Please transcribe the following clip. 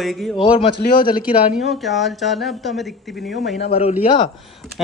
और मछली हो, जल की रानी हो, क्या हाल चाल है? अब तो हमें दिखती भी नहीं हो, महीना भर हो लिया।